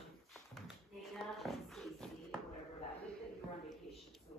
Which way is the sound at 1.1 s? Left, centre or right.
Centre.